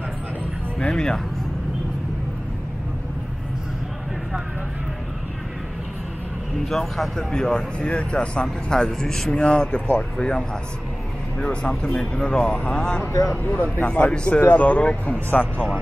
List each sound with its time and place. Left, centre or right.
0.7 s speech: centre
6.6 s speech: centre
13.1 s speech: left
13.5 s speech: left